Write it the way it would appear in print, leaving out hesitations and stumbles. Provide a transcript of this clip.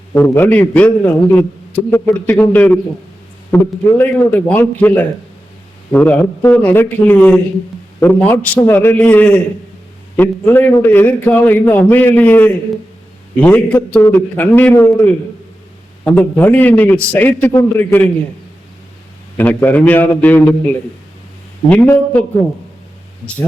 ஒரு வலி வேதனை உங்களை துன்பப்படுத்தி கொண்டே இருக்கும். உங்க பிள்ளைகளுடைய வாழ்க்கையில ஒரு அற்புதம் நடக்கலையே, ஒரு மாற்றம் வரலையே, என் பிள்ளைகளுடைய எதிர்காலம் இன்னும் அமையலையே, ஏக்கத்தோடு கண்ணீரோடு அந்த வலியை நீங்கள் சகித்து கொண்டிருக்கிறீங்க. எனக்கு அருமையான தேவனுடைய பிள்ளை, இன்னொரு பக்கம்.